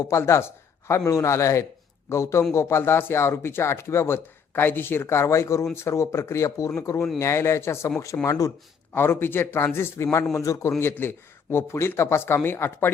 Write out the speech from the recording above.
गोपालदास हा मिळून आला आहेत. गौतम गोपालदास या आरोपीच्या अटकेबाबत कायदेशीर कारवाई करून सर्व प्रक्रिया पूर्ण करून न्यायालयाच्या समक्ष मांडून आरोपीचे ट्रान्झिट रिमांड मंजूर करून घेतले व पुढील तपासकामी आटपाडी.